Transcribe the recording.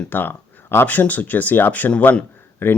ఎంత? ఆప్షన్స్ వచ్చేసి ఆప్షన్ 1.